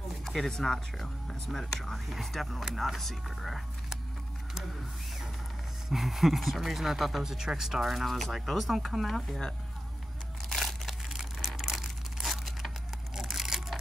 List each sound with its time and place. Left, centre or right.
0.2 s speech: centre
5.9 s speech: centre
10.6 s crumpling: centre